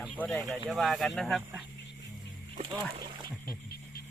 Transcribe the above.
บ่ได้ก็จะว่ากันนะครับ โอ้ย